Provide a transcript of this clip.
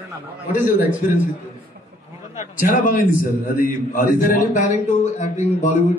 What is your experience with? చాలా బాగుంది sir అది. Is there any planning to act in Bollywood?